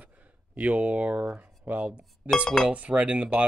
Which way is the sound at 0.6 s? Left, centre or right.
Right.